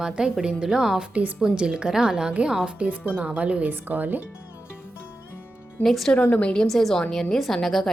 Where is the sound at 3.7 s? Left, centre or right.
Right.